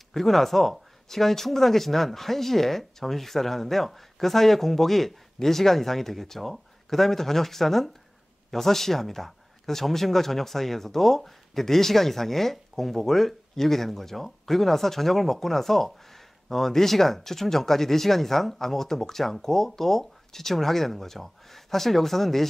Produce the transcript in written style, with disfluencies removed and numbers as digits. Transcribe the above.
그리고 나서 시간이 충분하게 지난 1시에 점심 식사를 하는데요. 그 사이에 공복이 4시간 이상이 되겠죠. 그 다음에 또 저녁 식사는 6시에 합니다. 그래서 점심과 저녁 사이에서도 4시간 이상의 공복을 이루게 되는 거죠. 그리고 나서 저녁을 먹고 나서 4시간, 취침 전까지 4시간 이상 아무것도 먹지 않고 또 취침을 하게 되는 거죠. 사실 여기서는